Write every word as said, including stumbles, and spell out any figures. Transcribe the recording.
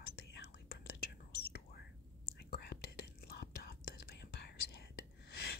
The alley from the general store. I grabbed it and lopped off the vampire's head.